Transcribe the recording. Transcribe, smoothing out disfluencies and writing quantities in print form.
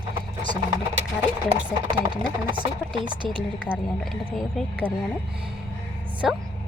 So നമ്മുടെ കറി ഇവിടെ സെറ്റായിട്ടുണ്ട്. നല്ല സൂപ്പർ ടേസ്റ്റി ആയിട്ടുള്ളൊരു കറിയാണ്, എന്റെ ഫേവറേറ്റ് കറിയാണ്. സോ.